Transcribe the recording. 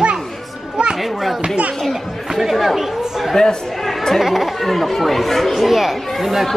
And we're at the beach. Check it out. Best table in the place. Yes. Isn't that cool?